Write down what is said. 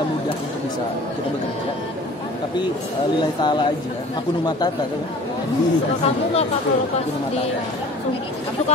Mudah untuk bisa kita bekerja, tapi lillahi ta'ala aja, Hakuna Matata tuh. Suka kamu nggak, Kak, kalau pas di suka?